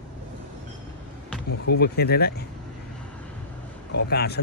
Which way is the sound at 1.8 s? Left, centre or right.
Left.